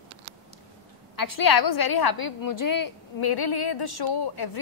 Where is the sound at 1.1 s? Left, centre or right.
Left.